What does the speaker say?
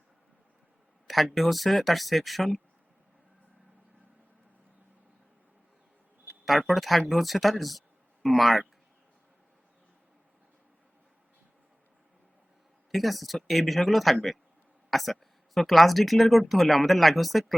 থাকবে হচ্ছে তার সেকশন, তারপরে থাকবে হচ্ছে তার মার্ক, ঠিক আছে? সো এই বিষয়গুলো থাকবে। আচ্ছা, so class declare করতে হলে আমাদের লাগে হচ্ছে।